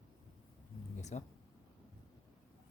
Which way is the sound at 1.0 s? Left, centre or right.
Left.